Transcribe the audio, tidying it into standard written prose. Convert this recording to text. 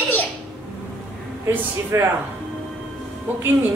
你。儿媳妇啊，我给你。